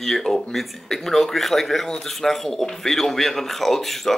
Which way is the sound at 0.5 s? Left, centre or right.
Centre.